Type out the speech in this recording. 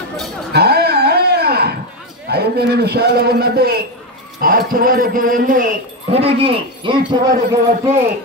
5 నిమిషాలు ఉన్నది. ఆ చివరికి వెళ్ళి తిరిగి ఈ చివరికి వచ్చి.